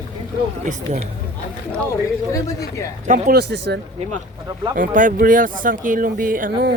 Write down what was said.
Isda. Kampulos this one? Lima. Ang 5 riyals isang kilong ano.